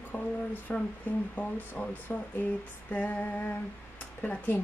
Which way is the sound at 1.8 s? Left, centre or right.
Left.